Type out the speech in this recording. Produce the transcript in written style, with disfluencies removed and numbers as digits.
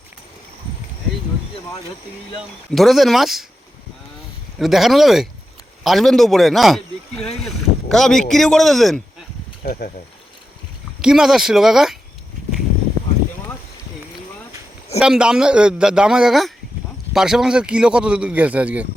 এই নদীতে মাছ ধরতে গেলাম। ধরেছেন মাছ? একটু দেখানো যাবে? আসবেন তো উপরে না? বিক্রি হয়ে গেছে। কাকা বিক্রিও করে দিয়েছেন? কি মাছ আসছিল কাকা? দাম দাম দাম হয় কাকা? পার্শে মাছের কিলো কত গেছে আজকে?